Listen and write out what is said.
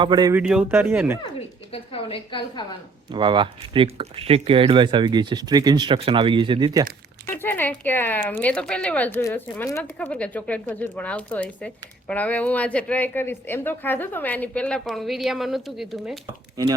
આપણે વિડીયો ઉતારીએ ને. એક જ ખાવાનો, એક કાલ ખાવાનો. વાહ વાહ, strict strict advice આવી ગઈ છે, સ્ટ્રિક્ટ ઇન્સ્ટ્રક્શન આવી ગઈ છે દિત્યા. છે ને કે મેં તો પહેલી વાર જોયો છે, મને નથી ખબર કે ચોકલેટ ખજૂર પણ આવતો હશે, પણ હવે હું આજે ટ્રાય કરીશ. એમ તો ખાધો તો મેં આની પહેલા, પણ વિડીયામાં નહોતું કીધું મેં. એને.